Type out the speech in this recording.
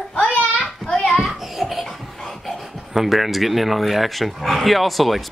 Oh yeah, oh yeah. And Baron's getting in on the action. He also likes